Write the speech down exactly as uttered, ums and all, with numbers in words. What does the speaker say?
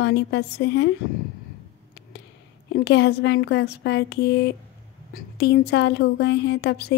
सोनीपत से हैं। इनके हस्बैंड को एक्सपायर किए तीन साल हो गए हैं, तब से।